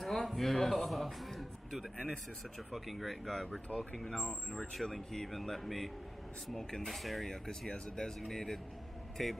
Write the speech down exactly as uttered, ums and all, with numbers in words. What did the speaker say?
Yeah, yeah. Dude, Enes is such a fucking great guy. We're talking now and we're chilling. He even let me smoke in this area because he has a designated table.